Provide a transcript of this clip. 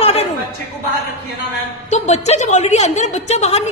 Not a rule. बच्चे को बाहर रखिए ना मैम। तो बच्चा जब ऑलरेडी अंदर है, बच्चा बाहर।